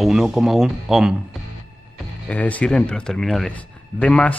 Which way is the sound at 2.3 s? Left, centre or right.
Centre.